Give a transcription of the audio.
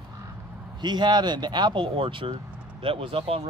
He had an apple orchard that was up on